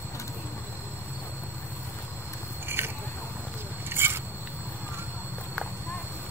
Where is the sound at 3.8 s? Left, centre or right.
Right.